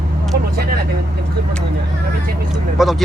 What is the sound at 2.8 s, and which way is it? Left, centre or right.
Speech, centre.